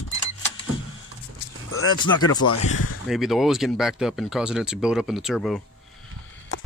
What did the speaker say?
That's not gonna fly. Maybe the oil is getting backed up and causing it to build up in the turbo.